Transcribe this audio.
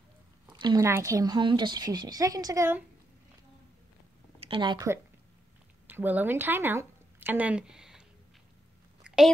And when I came home just a few seconds ago, and I put Willow in timeout, and then